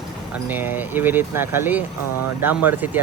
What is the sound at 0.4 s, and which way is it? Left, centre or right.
A man's voice, centre.